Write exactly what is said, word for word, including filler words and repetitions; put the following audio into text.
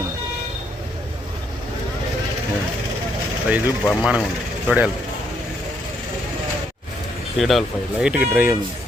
Size బ్రహ్మాండంగా ఉంది. తొడేలు three double five, లైట్గా డ్రై ఉంది.